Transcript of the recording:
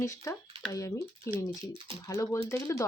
জিনিসটা তাই আমি কিনে নিয়েছি। ভালো বলতে গেলে।